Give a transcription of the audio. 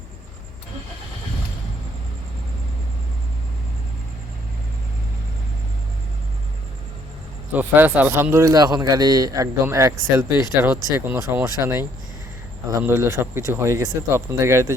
তো ফ্রেন্ডস, আলহামদুলিল্লাহ এখন গাড়ি একদম এক সেলফে স্টার্ট হচ্ছে, কোনো সমস্যা নেই, আলহামদুলিল্লাহ সব কিছু হয়ে গেছে। তো আপনাদের গাড়িতে